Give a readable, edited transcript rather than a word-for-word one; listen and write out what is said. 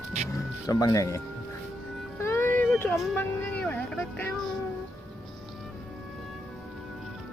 존방냥이. 아이고, 존방냥이 왜 그럴까요?